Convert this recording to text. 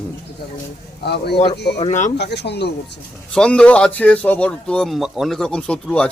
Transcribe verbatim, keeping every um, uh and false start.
ওর- ওর নাম? কাকে সন্দেহ করছে? সন্দেহ আছে সব, ওর তো অনেক রকম শত্রু আছে।